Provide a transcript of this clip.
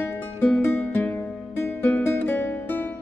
(no speech)